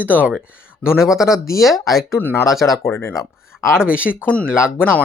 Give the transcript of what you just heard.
দিতে হবে। ধনে পাতাটা দিয়ে আর একটু নাড়াচাড়া করে নিলাম। আর বেশিক্ষণ লাগবে না আমার।